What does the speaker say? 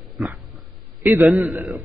نعم. إذن.